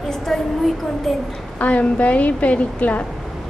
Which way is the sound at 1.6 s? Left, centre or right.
Left.